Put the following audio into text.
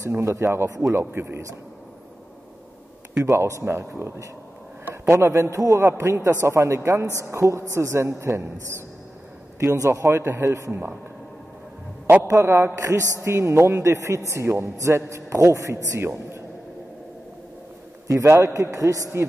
1900 Jahre auf Urlaub gewesen. Überaus merkwürdig. Bonaventura bringt das auf eine ganz kurze Sentenz, die uns auch heute helfen mag. Opera Christi non deficiunt, sed proficiunt. Die Werke Christi